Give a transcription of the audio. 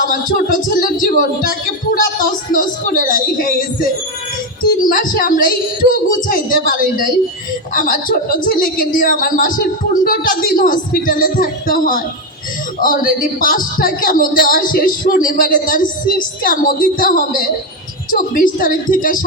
আমার ছোট ছেলের জীবনটাকে পুরা তছনছ করে রাইখে গেছে। 3 মাসে আমরা একটু গুছাইতে পারি নাই। আমার ছোট ছেলেকে নিয়ে আমার মাসের 15টা দিন হসপিটালে থাকতে হয়। অলরেডি 5টা কেমো দেওয়া শেষ, শনিবারে তার 6 কেমো দিতে হবে। 24 তারিখ থেকে।